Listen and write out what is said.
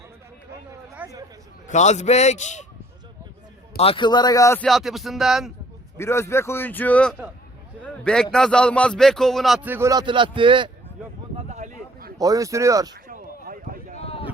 Kazbek. Akıllara Galatasaray altyapısından bir Özbek oyuncu. Beknaz Almazbekov'un attığı golü hatırlattı. Oyun sürüyor.